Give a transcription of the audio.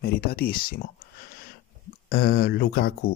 Meritatissimo. Lukaku.